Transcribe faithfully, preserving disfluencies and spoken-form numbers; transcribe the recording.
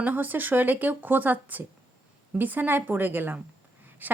মনে হচ্ছে শরীরে কেউ খোঁচাচ্ছে। বিছানায় পড়ে গেলাম।